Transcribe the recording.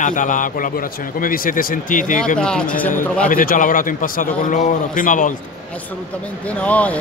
Nata la collaborazione? Come vi siete sentiti? Avete già lavorato in passato con loro? Prima volta? Assolutamente no.